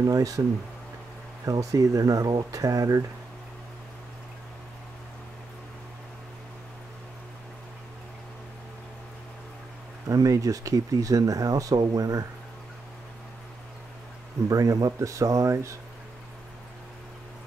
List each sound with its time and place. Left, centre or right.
0.0 s speech: right
1.4 s speech: right
10.0 s speech: right
14.5 s speech: right